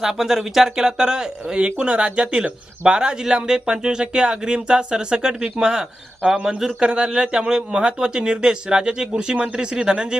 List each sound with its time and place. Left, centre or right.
0.0 s speech: centre